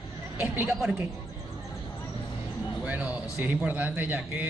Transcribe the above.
Explica por qué. Bueno, sí es importante ya que